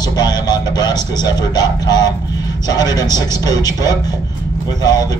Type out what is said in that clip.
Also buy them on nebraskazephyr.com. It's a 106-page book with all the